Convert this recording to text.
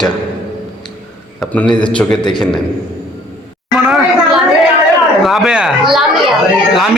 আপনার নিজের চোখে দেখে নেন। রাবেয়া। লামিয়া।